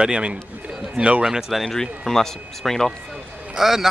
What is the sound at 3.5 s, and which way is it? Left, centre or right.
Speech, centre.